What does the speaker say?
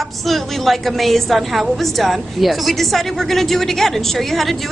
Absolutely like amazed on how it was done. Yes. So we decided we're going to do it again and show you how to do